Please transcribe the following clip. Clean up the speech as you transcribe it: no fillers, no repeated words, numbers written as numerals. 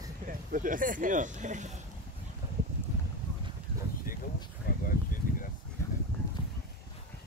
Assim, ó. Chega o último agora, cheio de gracinha, né?